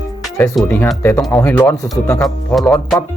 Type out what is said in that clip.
ใช้สูตรนี้ฮะแต่ต้องเอาให้ร้อนสุดๆนะครับ พอร้อนปั๊บ